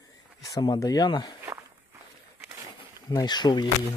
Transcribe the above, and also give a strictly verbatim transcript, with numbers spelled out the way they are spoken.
І сама Даяна. Знайшов я її.